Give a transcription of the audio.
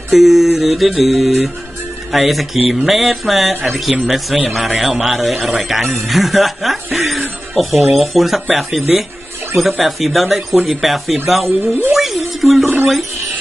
ตื้อดื้อดื้อ ไอศครีมเนสมาไอศครีมเนสไม่มาแล้วมาเลยอร่อยกัน โอ้โห คูณสัก80ดิคูณสัก80แล้วได้คูณอีก80นะโอ้ยรวยรวย